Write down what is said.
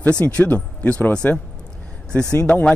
Fez sentido isso pra você? Se sim, dá um like.